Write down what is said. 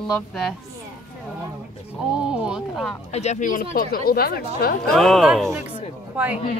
Love this. Oh, look at that. I definitely want to pop that. Oh, that looks perfect. Oh. That looks quite.